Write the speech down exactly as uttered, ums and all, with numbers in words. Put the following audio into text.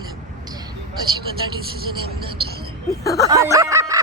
પછી બધા ડિસિઝન એમ ના ચાલે.